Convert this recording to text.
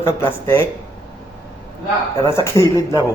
Kag plastic. Wala. Kana sa kilid lang.